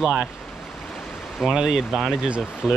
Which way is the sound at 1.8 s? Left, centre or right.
Centre.